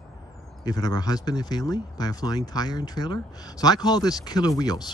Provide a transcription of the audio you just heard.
In front of her husband and family by a flying tire and trailer. So I call this Killer Wheels.